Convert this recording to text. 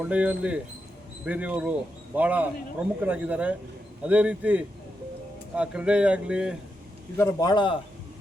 ಕೊಂಡೆಯಲ್ಲಿ ಬೇರೆಯವರು ಭಾಳ ಪ್ರಮುಖರಾಗಿದ್ದಾರೆ. ಅದೇ ರೀತಿ ಕ್ರೀಡೆಯಾಗಲಿ ಈ ಥರ ಭಾಳ.